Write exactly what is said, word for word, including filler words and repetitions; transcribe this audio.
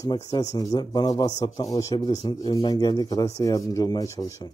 İsterseniz de bana WhatsApp'tan ulaşabilirsiniz. Elimden geldiği kadar size yardımcı olmaya çalışırım.